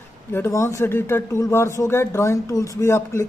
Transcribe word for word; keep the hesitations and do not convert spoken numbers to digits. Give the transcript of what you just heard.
Advance editor tool bars हो गए, drawing tools भी आप क्लिक।